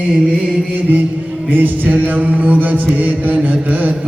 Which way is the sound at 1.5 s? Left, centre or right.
Right.